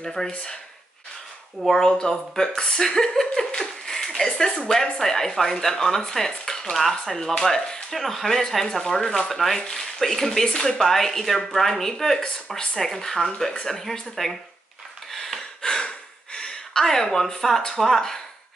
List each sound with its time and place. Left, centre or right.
0.0 s speech: centre
1.7 s speech: centre
7.9 s a man's voice: centre
15.0 s gasp: centre
15.6 s a sound: centre
16.8 s speech: centre